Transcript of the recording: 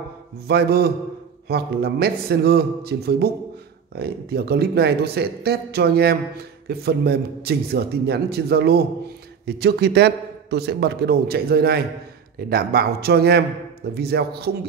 Viber hoặc là Messenger trên Facebook. Đấy, thì ở clip này tôi sẽ test cho anh em cái phần mềm chỉnh sửa tin nhắn trên Zalo. Thì trước khi test tôi sẽ bật cái đồ chạy dây này để đảm bảo cho anh em là video không bị.